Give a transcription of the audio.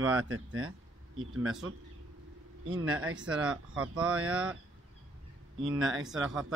Rivayet etti İbn Mesud. İnne eksera hataya.